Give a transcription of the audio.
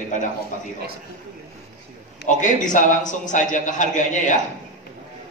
Daripada kompetitor. Oke, bisa langsung saja ke harganya ya.